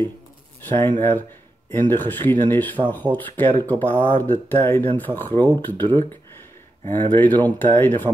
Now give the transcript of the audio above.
Zijn er in de geschiedenis van Gods kerk op aarde tijden van grote druk en wederom tijden van